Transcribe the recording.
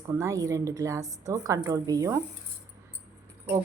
ఈ 2 గ్లాసుతో కంట్రోల్ బియ్యం.